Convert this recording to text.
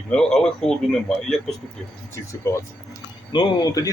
Але холоду немає. Як поступити в цій ситуації? Ну, тоді.